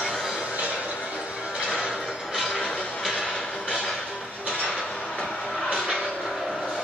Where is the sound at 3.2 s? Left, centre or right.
Centre.